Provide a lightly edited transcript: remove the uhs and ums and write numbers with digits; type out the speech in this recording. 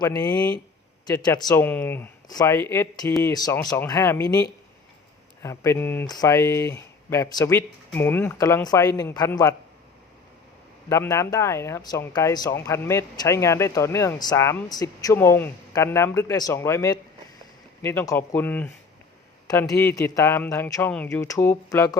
วันนี้จะจัดส่งไฟ ST 225 มินิ เป็นไฟ แบบสวิตช์หมุนกำลังไฟ 1,000 วัตต์ ดำน้ำได้นะครับส่องไกล 2,000 เมตร ใช้งานได้ต่อเนื่อง 30 ชั่วโมง กันน้ำลึกได้ 200 เมตร นี่ต้องขอบคุณ ท่านที่ติดตามทางช่อง YouTube แล้วก็